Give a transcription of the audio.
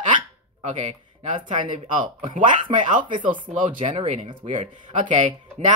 Okay, now it's time to... Oh, why is my outfit so slow generating? That's weird. Okay, now.